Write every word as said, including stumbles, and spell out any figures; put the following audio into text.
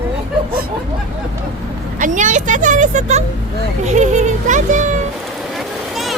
안녕히 짜잔 했었다. 짜잔.